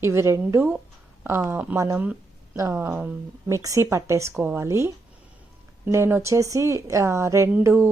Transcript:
ఇవి రెండు మనం మిక్సీ పట్టేసుకోవాలి. నేను వచ్చేసి రెండు.